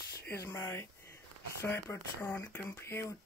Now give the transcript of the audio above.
This is my Cybertron computer.